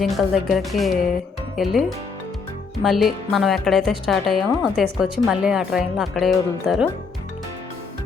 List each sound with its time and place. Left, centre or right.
0.0 s speech: centre
2.8 s speech: centre